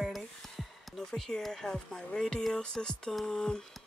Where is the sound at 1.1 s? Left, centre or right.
Centre.